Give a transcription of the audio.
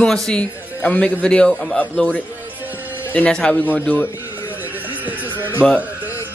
Gonna see. I'm gonna make a video. I'm gonna upload it. And that's how we gonna do it. But.